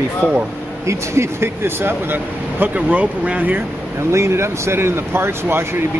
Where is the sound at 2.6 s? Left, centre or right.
Right.